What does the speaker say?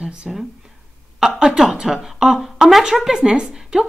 Sir? A daughter? A matter of business? Don't